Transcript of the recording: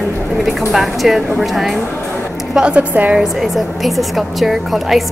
They maybe come back to it over time. The Bottles Upstairs is a piece of sculpture called Ice.